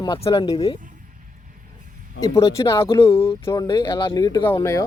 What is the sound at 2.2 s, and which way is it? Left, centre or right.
Speech, left.